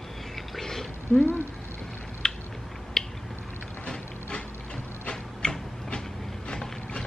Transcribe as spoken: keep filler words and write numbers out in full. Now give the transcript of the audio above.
음.